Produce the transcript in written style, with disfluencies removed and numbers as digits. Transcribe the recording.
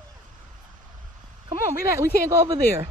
Come on, we can't go over there.